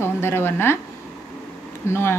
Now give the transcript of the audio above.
ಸೌಂದರ್ಯವನ್ನು.